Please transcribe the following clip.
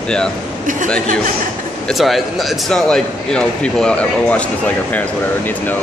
Yeah, thank you. It's all right. It's not like, you know, people are watching this, like our parents or whatever, need to know.